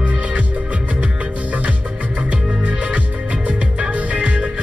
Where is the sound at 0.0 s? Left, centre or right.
Right.